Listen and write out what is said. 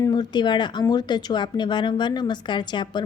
મૂર્તિવાળા અમૂર્ત છો. આપને વારંવાર નમસ્કાર છે. આપ.